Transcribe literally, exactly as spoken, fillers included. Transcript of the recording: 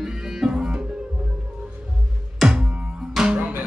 Drum.